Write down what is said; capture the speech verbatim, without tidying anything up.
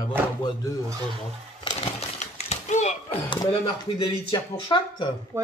Moi, j'en bois deux quand je rentre. Oh, madame a repris des litières pour chatte. Ouais.